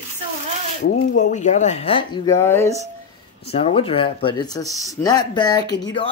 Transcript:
It's so hot. Ooh, well, we got a hat, you guys. It's not a winter hat, but it's a snapback, and you know